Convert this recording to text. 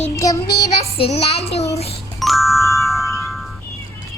Gembira selalu.